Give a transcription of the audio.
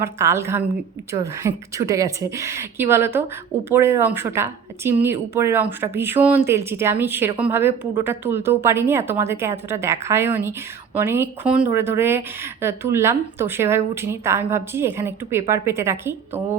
আমার কাল ঘাম ছুটে গেছে। কি বলতো, উপরের অংশটা, চিমনির উপরের অংশটা ভীষণ তেলচিটে, আমি সেরকমভাবে পুরোটা তুলতেও পারিনি আর তোমাদেরকে এতটা দেখায়ও নি। অনেকক্ষণ ধরে ধরে তুললাম, তো সেভাবে উঠিনি। তা আমি ভাবছি এখানে একটু পেপার পেতে রাখি। তো।